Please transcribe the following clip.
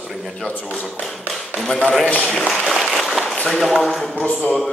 Прийняття цього закону. І ми нарешті, це я вам просто.